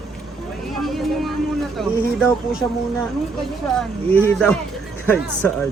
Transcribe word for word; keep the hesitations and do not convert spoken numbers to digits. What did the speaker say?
Iihin mo nga muna to. Ihi daw po siya muna. Anong kahit saan? Ihi daw kahit saan.